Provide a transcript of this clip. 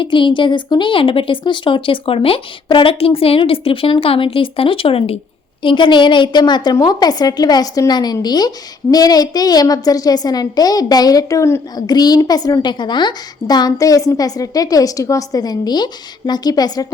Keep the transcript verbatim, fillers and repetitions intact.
Clean చేసేసుకుని ఎండబెట్టేసుకుని store చేసుకోవడమే. Product links నేను డిస్క్రిప్షన్ అండ్ కామెంట్లు ఇస్తాను, చూడండి. ఇంకా నేనైతే మాత్రము పెసరట్లు వేస్తున్నానండి. నేనైతే ఏం అబ్జర్వ్ చేశానంటే డైరెక్ట్ గ్రీన్ పెసలు ఉంటాయి కదా, దాంతో వేసిన పెసరట్టే టేస్టీగా వస్తుందండి. నాకు ఈ పెసరట్టు.